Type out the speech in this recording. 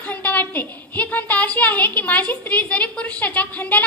खंत वाटते. ही खंत अशी आहे की माझी स्त्री जरी पुरुषाच्या खांद्याला.